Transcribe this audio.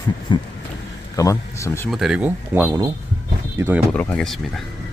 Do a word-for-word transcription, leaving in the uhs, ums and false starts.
그러면 좀 신부 데리고 공항으로 이동해 보도록 하겠습니다.